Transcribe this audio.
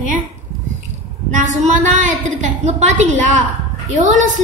நான் சும்மா தான் எடுத்துருக்கேன். இங்கே பார்த்தீங்களா எவ்வளோ.